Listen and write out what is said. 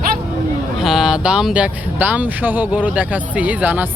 হ্যাঁ, দাম সহ গরু দেখাচ্ছি, জানাচ্ছি।